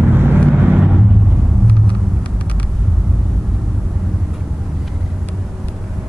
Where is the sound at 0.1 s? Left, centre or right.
Right.